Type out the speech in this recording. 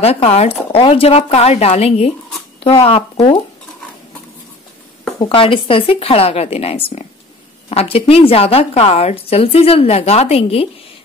Cards, और जब आप कार्ड डालेंगे तो आपको वो कार्ड इस तरह से खड़ा कर देना है इसमें। आप जितनी ज्यादा कार्ड जल्द से जल्द लगा देंगे।